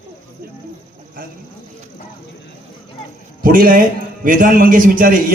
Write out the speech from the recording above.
पुढील आहे वेदांत मंगेश विचारे.